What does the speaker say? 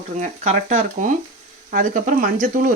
போட்டுருங்க, கரெக்டாக இருக்கும். அதுக்கப்புறம் மஞ்சத்தூள்.